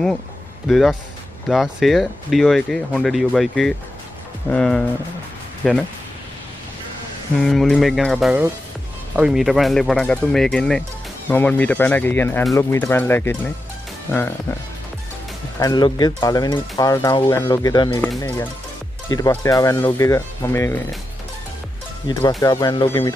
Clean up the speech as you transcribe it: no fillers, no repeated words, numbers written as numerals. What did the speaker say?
2016 Dio එකේ Honda Dio bike එකේ ගැන. මුලින්ම ඒක ගැන කතා කරොත් අපි මීටර් පැනල් එක පටන් ගත්තොත් මේක එන්නේ normal metre panel එක. ඒ කියන්නේ analogue metre panel එකක් එන්නේ. ඇනලොග් එකේ පළවෙනි පාරට ආව ඇනලොග් එක තමයි මේක එන්නේ. ඒ කියන්නේ ඊට පස්සේ ආව ඇනලොග් එක මම මේ ඊට පස්සේ ආපු ඇනලොග් එකේ මීටර්.